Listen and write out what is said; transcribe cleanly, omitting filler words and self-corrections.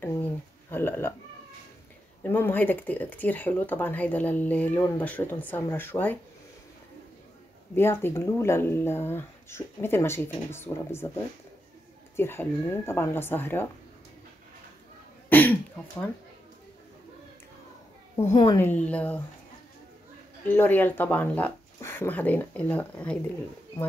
قنينة هلا لا. المهم هيدا كتير حلو طبعا، هيدا للون بشرتهم سمرة شوي، بيعطي glow مثل ما شايفين بالصورة بالضبط، كتير حلوين طبعا لسهرة. عفوا. وهون اللوريال طبعا لا ما حدا ينقي هيدي.